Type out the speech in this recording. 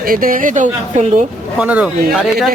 এটাও 15। 15। আর এটা?